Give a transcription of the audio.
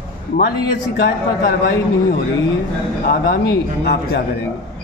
मान लीजिए शिकायत पर कार्रवाई नहीं हो रही है, आगामी आप क्या करेंगे?